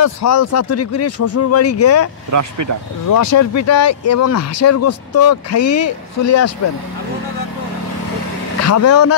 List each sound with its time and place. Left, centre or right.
0.0 s speech: left
2.3 s speech: right
3.1 s speech: left
8.6 s speech: left